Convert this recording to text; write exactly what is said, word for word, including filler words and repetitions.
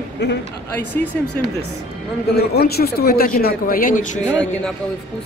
I see same same this. Он говорит, Он чувствует такой же- одинаково, я не такой же чувствую. Одинаковый вкус.